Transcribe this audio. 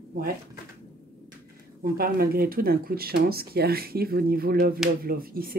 Ouais. On parle malgré tout d'un coup de chance qui arrive au niveau love, love, love. Il